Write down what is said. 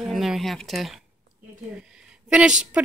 And then we have to finish putting.